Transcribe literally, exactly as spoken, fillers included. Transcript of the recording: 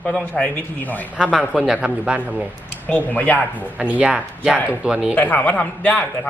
ก็ต้องใช้วิธีหน่อย ถ้าบางคนอยากทำอยู่บ้านทำไง โอ้ผมว่ายากอยู่ อันนี้ยากยากตรงตัวนี้ แต่ถามว่าทำยากแต่ท